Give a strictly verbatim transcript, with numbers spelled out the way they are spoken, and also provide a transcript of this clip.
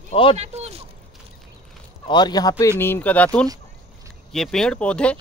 और और यहाँ पे नीम का दातुन, ये पेड़ पौधे।